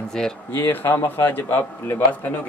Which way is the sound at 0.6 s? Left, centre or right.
Left.